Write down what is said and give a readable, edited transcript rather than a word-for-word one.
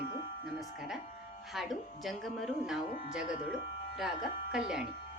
ನಮಸ್ಕಾರ. ಹಾಡು ಜಂಗಮರು ನಾವು ಜಗದೊಳು, ರಾಗ ಕಲ್ಯಾಣಿ.